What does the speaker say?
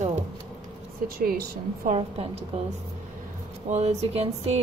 So, situation, Four of Pentacles. Well, as you can see,